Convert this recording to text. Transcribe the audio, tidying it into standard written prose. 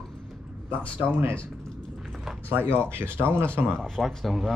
That stone is. It's like Yorkshire stone or something. Like flagstones.